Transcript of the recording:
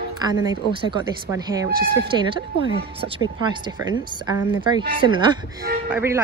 And then they've also got this one here, which is 15. I don't know why such a big price difference. They're very similar, but I really like.